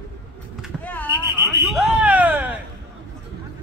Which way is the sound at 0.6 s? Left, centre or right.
Centre.